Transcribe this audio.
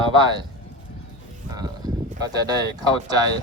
ไหว้ ก็จะได้เข้าใจ